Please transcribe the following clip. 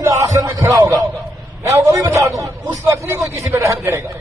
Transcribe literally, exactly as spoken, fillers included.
आखिर में खड़ा होगा। मैं आपको भी बता दूं, उस वक्त नहीं कोई किसी पे रहम करेगा।